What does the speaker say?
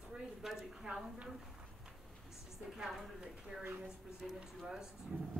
Three, the budget calendar. This is the calendar that Carrie has presented to us to